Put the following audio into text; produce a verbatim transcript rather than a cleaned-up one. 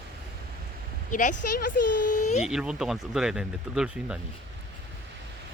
いらっしゃいませ。 이 일 분 동안 떠들어야 되는데 떠들 수 있나니?